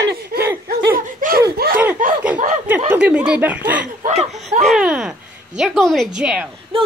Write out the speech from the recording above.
Don't give me that. You're going to jail. No.